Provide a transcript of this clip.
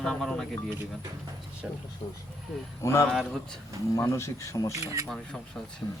Number ওনাকে দিয়ে দিবেন। ওনার আর হচ্ছে মানসিক সমস্যা। মানসিক সমস্যা আছে।